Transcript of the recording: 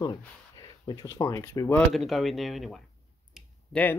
Which was fine, because we were going to go in there anyway. Then